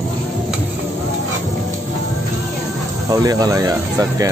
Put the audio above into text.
เขาเรียกอะไรอะสแก